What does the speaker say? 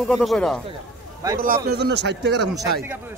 কত কইরা? পটল আপনার জন্য 60 টাকা রাখুন, 60।